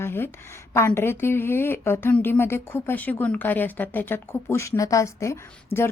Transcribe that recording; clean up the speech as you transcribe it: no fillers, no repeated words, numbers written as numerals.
आहेत. पांढरे तीळ हे थंडीमध्ये खूप असे गुणकारी असतात, त्याच्यात खूप उष्णता असते. जर